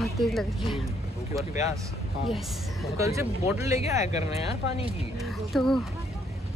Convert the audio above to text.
बहुत तेज़ लग रही है। भूख और प्यास। यस। तो कल से बोतल लेके आया करना है यार पानी की। तो।